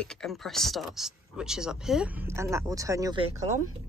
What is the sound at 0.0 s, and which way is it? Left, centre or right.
A woman's voice, centre.